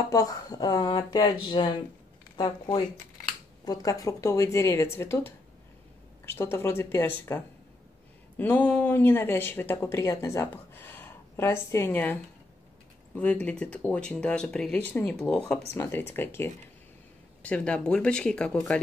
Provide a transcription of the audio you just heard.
Запах, опять же, такой, вот как фруктовые деревья цветут, что-то вроде персика. Но ненавязчивый такой приятный запах. Растение выглядит очень даже прилично, неплохо. Посмотрите, какие псевдобульбочки, какое количество.